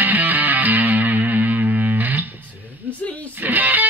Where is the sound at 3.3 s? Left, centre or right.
Right.